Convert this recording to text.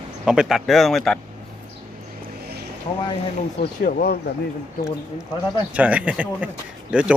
ต้องไปตัดเด้อต้องไปตัด เขาว่าให้ลงโซเชียลว่าแบบนี้เป็นโจรถอยไป ใช่ โจรเลย เดี๋ยวโจ